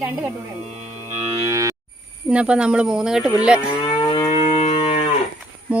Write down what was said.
രണ്ട് കെട്ടൂടെ ഉണ്ട്. ഇന്നപ്പോൾ നമ്മൾ 3 കെട്ട് പുല്ല്.